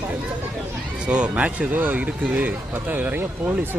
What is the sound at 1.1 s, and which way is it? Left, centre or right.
Speech, centre.